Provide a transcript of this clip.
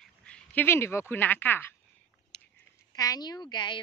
Hivi ndivyo kunakaa. Can you guys